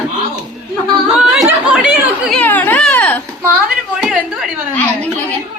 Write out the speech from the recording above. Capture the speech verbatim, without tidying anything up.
മാവിന് പൊടി ഇളക്കുകയാണ്. മാവിന് പൊടി എന്ത് പൊടി പറയുന്നത്?